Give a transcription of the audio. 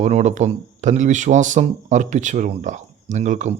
അവനോടൊപ്പം തന്നിൽ വിശ്വാസം അർപ്പിച്ചവരുണ്ടാകും. നിങ്ങൾക്കും.